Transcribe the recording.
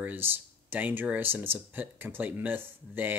Is dangerous and it's a complete myth that